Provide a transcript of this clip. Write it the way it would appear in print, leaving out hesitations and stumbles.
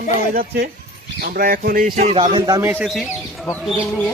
হয়ে যাচ্ছে। আমরা এখন এই সেই রাভেল ধামে এসেছি ভক্তদের নিয়ে।